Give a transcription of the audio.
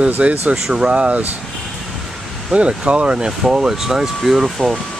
There's Acer Shiraz. Look at the color on that foliage. Nice, beautiful.